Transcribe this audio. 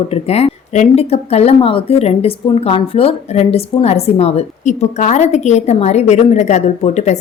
போட்டிருக்கேன். 2 கப் கடல மாவுக்கு 2 spoon cornflour, 2 spoon அரிசி மாவு. இப்போ காரத்துக்கு ஏற்ற மாதிரி வெறும் மிளகாத்தூள் போட்டு.